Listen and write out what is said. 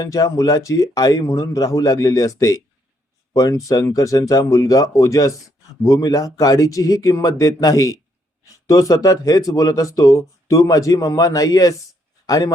च्या मुलाची आई म्हणून राहू लागलेली असते. पण संकर्षणचा मुलगा ओजस भूमीला काडीचीही किंमत देत नाही. तो सतत हेच बोलत असतो, तू माझी मम्मा नाहीयेस आणि.